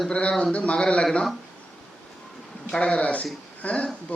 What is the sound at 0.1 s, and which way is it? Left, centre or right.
Speech, left.